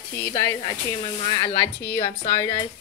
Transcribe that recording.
To you guys, I changed my mind. I lied to you. I'm sorry, guys.